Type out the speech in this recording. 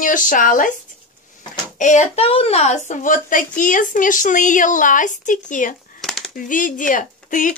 Шалость. Это у нас вот такие смешные ластики в виде.